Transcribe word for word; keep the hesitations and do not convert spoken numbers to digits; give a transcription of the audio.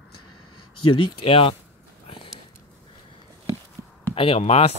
Hier liegt er einigermaßen.